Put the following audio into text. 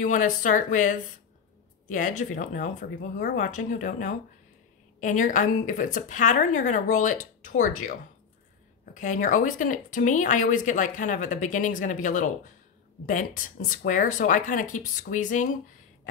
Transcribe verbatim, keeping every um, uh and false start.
You wanna start with the edge, if you don't know, for people who are watching who don't know. And you're, I'm, if it's a pattern, you're gonna roll it towards you. Okay, and you're always gonna, to me, I always get like kind of at the beginning is gonna be a little bent and square. So I kinda keep squeezing.